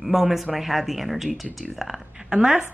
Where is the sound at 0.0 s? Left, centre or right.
Centre.